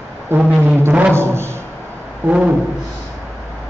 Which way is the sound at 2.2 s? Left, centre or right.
Centre.